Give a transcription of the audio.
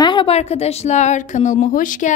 Merhaba arkadaşlar, kanalıma hoş geldiniz.